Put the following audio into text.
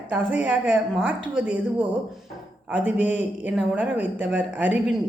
தசையாக மாற்றுவது எதுவோ அதுவே என உணர வைத்தவர் அறிவின்.